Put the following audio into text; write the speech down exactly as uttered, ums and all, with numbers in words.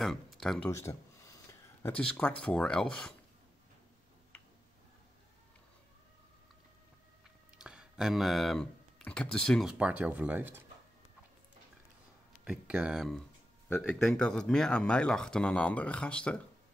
Tijd om te hoesten. Het is kwart voor elf. En uh, ik heb de singles party overleefd. Ik, uh, ik denk dat het meer aan mij lag dan aan de andere gasten.